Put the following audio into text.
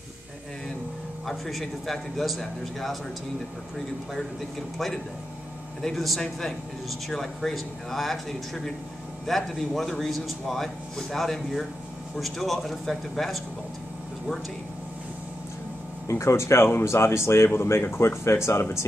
And I appreciate the fact that he does that. There's guys on our team that are pretty good players that didn't get to play today. And they do the same thing. They just cheer like crazy. And I actually attribute that to be one of the reasons why, without him here, we're still an effective basketball team, because we're a team. And Coach Calhoun was obviously able to make a quick fix out of a team.